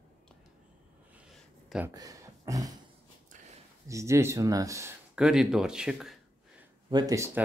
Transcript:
Так, здесь у нас коридорчик. В этой стороне.